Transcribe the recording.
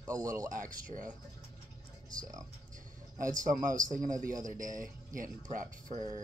a little extra. So that's something I was thinking of the other day, getting prepped for